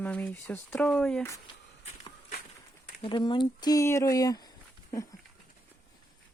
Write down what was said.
Мій все строє, ремонтує.